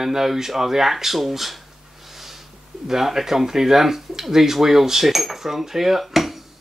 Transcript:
And those are the axles that accompany them. These wheels sit at the front here.